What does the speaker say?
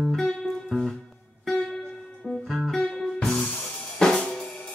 (no speech)